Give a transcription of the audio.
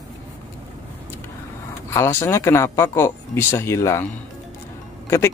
Alasannya kenapa kok bisa hilang? Ketika